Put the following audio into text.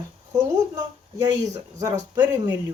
Холодна, я її зараз перемелю.